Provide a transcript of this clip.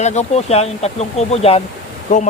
Talaga po siya, yung tatlong kubo dyan, kung